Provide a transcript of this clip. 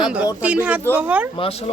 সুন্দর। 3 হাত বহর। মার্শাল।